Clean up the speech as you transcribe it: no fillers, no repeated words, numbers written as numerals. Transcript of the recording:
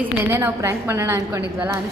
ನಿನ್ನೆ ನಾವು ಪ್ರ್ಯಾಂಕ್ ಮಾಡೋಣ ಅನ್ಕೊಂಡಿದ್ವಲ್ಲ.